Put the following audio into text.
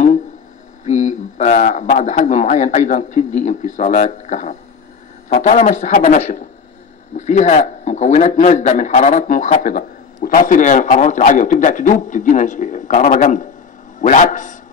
في بعد حجم معين أيضا تدي انفصالات كهرباء. فطالما السحابة نشطة وفيها مكونات نازله من حرارات منخفضة وتصل إلى الحرارات العالية وتبدا تدوب، تدينا كهرباء جامدة، والعكس.